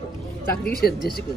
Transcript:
চাকরি শেষ।